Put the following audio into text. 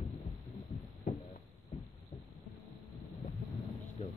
Still.